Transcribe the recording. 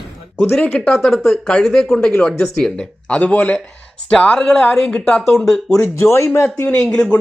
കുതിരയെ കിട്ടാത്തടത്ത് കഴുതയെ കൊണ്ടെങ്കിലും അഡ്ജസ്റ്റ് ചെയ്യണ്ടേ? അതുപോലെ സ്റ്റാറുകളെ ആരെയും കിട്ടാത്തതുകൊണ്ട് ഒരു ജോയ് മാത്യുവിനെങ്കിലും കൊണ്ട്.